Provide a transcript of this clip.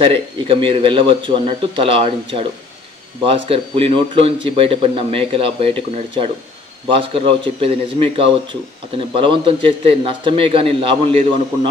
సరే, ఇక మీరు వెళ్ళవచ్చు అన్నట్టు తల ఆడించాడు. భాస్కర్ పులి నోట్లోంచి బయటపడిన మేకలా బయటకు నడిచాడు. భాస్కర్రావు చెప్పేది నిజమే కావచ్చు. అతన్ని బలవంతం చేస్తే నష్టమే గాని లాభం లేదు అనుకున్నాడు.